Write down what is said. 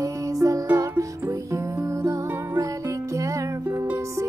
Praise the Lord, where you don't really care for music.